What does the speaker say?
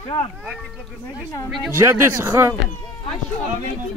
Dža de saha.